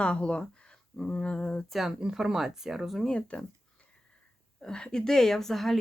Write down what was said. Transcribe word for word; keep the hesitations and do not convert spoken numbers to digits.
Нагло м, ця інформація, розумієте? Ідея взагалі.